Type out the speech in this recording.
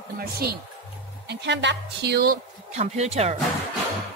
The machine and come back to computer.